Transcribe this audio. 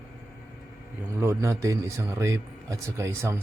Yung load natin, isang ref at saka isang